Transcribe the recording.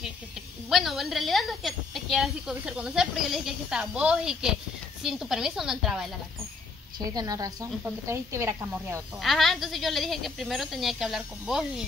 Bueno, en realidad no es que te quiera así conocer, pero yo le dije que aquí estaba vos y que sin tu permiso no entraba él a la casa. Sí, tenés razón, porque te hubiera camorreado todo. Ajá, entonces yo le dije que primero tenía que hablar con vos y